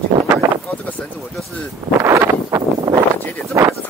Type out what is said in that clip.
然后这个绳子我就是这里每一个节点，这边是。